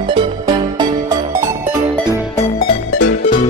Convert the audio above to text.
(no speech)